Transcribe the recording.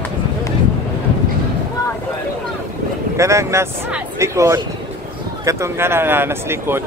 Kanang nas likod, katong kana na nas likod.